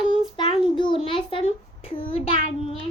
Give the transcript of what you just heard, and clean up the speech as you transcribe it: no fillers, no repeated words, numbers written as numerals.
ฟังอยู่ในสันคือดันไง